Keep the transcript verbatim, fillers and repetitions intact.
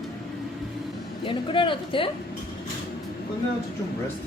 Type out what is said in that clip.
얘는 끓여놔도 돼? 끝내야지. 좀 rest.